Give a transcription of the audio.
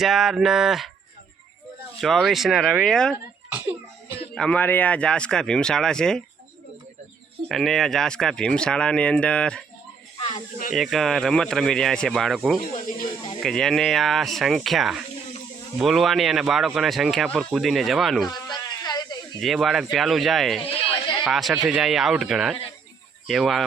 2024ના રવિ અમારે આ જાસકા ભીમશાળા છે અને આ જાસકા ભીમશાળાની અંદર એક રમત રમી રહ્યા છે બાળકો, કે જેને આ સંખ્યા બોલવાની અને બાળકોને સંખ્યા પર કૂદીને જવાનું. જે બાળક પહેલું જાય, પાછળથી જાય એ આઉટ ગણાય એવું આ.